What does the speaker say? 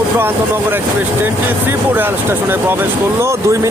আন্তনগর express ট্রেনটি Sreepur rail স্টেশনে প্রবেশ করলো। 2 মিনিট।